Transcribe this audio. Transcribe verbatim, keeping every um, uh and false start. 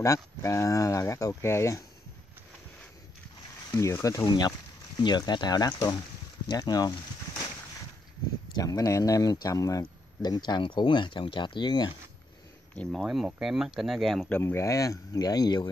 Đất à, là rất ok đó, vừa có thu nhập vừa cải tạo đất luôn, rất ngon. Trồng cái này anh em trồng đựng tràn phủ nha, trồng chặt dưới nha, thì mỗi một cái mắt của nó ra một đùm rễ, rễ nhiều.